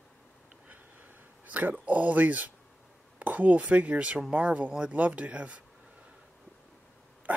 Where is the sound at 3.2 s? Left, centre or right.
Right.